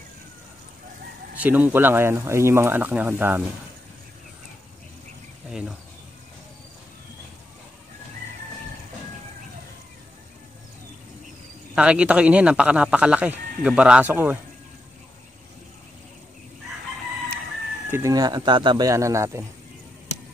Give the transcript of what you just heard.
Sinum ko lang, ayan oh. Ayun yung mga anak niya, ang dami. Ayun oh. Nakikita ko yung inahin, napakalaki. Gabaraso ko eh. Titingnan, ang tatabayanan natin.